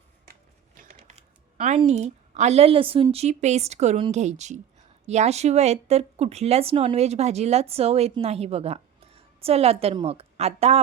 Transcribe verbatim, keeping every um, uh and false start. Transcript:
आणि आलं लसूणची पेस्ट करून घ्यायची. याशिवाय तर कुठल्याच नॉनव्हेज भाजीला चव येत नाही बघा. चला तर मग आता.